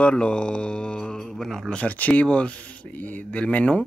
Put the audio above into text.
los archivos del menú.